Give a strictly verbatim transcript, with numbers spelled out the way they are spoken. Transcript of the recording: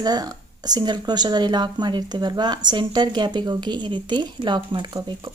Single ಕ್ರೋಶದಲ್ಲಿ lock ಮಾಡಿರ್ತೀವಲ್ವ, centre ಗ್ಯಾಪಿಗೆ ಹೋಗಿ ಈ ರೀತಿ ಲಾಕ್ ಮಾಡ್ಕೋಬೇಕು.